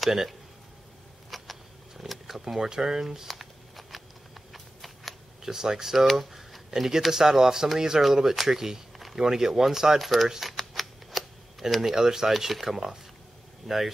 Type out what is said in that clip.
Spin it. So I need a couple more turns, just like so. And to get the saddle off, some of these are a little bit tricky. You want to get one side first, and then the other side should come off. Now your